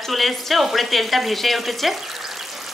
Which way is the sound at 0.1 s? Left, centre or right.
Centre.